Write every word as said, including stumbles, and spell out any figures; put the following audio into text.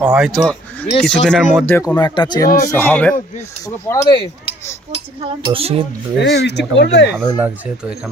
হয়তো কিছুদিনের মধ্যে কোনো একটা চেঞ্জ হবে। তো শীত বেশ মোটামুটি ভালোই লাগছে। তো এখানে।